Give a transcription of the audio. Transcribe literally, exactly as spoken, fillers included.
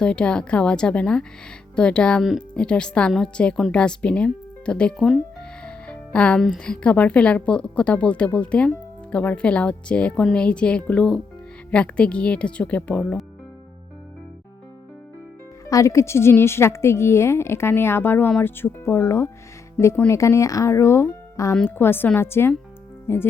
তো এটা খাওয়া যাবে না। তো এটা এটার স্থান হচ্ছে এখন ডাস্টবিনে। তো দেখুন, খাবার ফেলার কথা বলতে বলতে খাবার ফেলা হচ্ছে এখন। এই যে এগুলো রাখতে গিয়ে এটা চোখে পড়লো। আর কিছু জিনিস রাখতে গিয়ে এখানে আবারও আমার চোখ পড়লো। দেখুন, এখানে আরও কোয়াসন আছে। এই যে।